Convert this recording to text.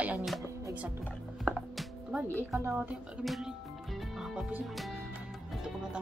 Yang ni lagi satu. Terbalik eh kalau tengok kat kamera ni. Ah, apa-apa je lah. Untuk pengetahuan.